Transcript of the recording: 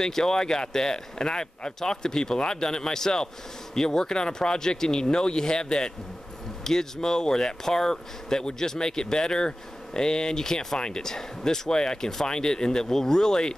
Think, oh, I got that. And I've talked to people, and I've done it myself. You're working on a project and you know you have that gizmo or that part that would just make it better, and you can't find it. This way I can find it, and that will really